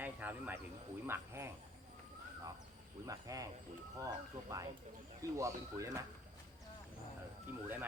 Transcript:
ห้งเช้านี่หมายถึงปุ๋ยหมักแห้ง เนาะปุ๋ยหมักแห้งปุ๋ยคอกทั่วไปขี้วัวเป็นปุ๋ยได้ไหม เออขี้หมูได้ไหม